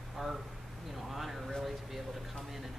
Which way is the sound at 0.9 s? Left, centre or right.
Centre.